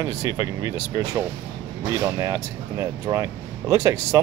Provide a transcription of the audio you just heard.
To see if I can read a spiritual read on that in that drawing. It looks like some.